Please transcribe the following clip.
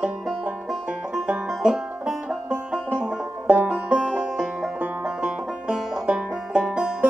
(no speech)